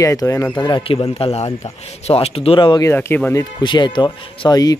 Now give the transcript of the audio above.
ಆಯಿತು, ಏನಂತಂದರೆ ಅಕ್ಕಿ ಬಂತಲ್ಲ ಅಂತ. ಸೊ ಅಷ್ಟು ದೂರ ಹೋಗಿದ್ದು ಅಕ್ಕಿ ಬಂದಿದ್ದು ಖುಷಿ ಆಯಿತು. ಸೊ ಈ.